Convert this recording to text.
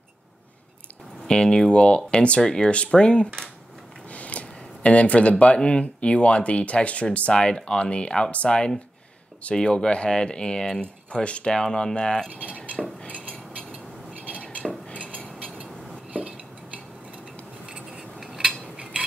And you will insert your spring. And then for the button, you want the textured side on the outside. So you'll go ahead and push down on that.